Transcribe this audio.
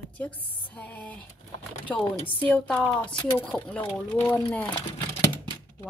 Chiếc xe trộn siêu to, siêu khổng lồ luôn nè.